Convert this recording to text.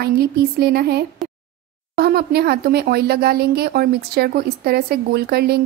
Finally piece लेना है। तो हम अपने हाथों में ऑयल लगा लेंगे और मिक्सचर को इस तरह से गोल कर लेंगे।